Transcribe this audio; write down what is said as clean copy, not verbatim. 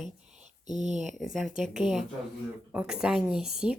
І завдяки Оксані Сік.